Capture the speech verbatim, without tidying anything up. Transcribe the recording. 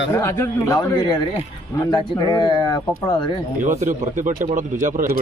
ದಾವಣಗೆರೆ ಅದ್ರಿ, ಮುಂದೆ ಆಚೆ ಕಡೆ ಕೊಪ್ಪಳ ಅದ್ರಿ. ಇವತ್ತು ನೀವು ಪ್ರತಿಭಟನೆ ಮಾಡೋದು ಬಿಜಾಪುರ.